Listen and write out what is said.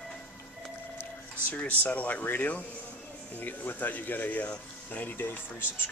Sirius satellite radio, and with that you get a 90-day free subscription.